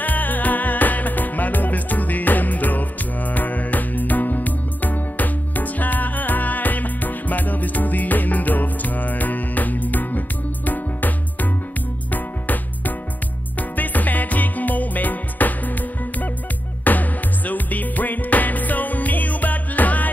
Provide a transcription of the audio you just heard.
My love is to the end of time. Time. My love is to the end of time. This magic moment, so different and so new, but like.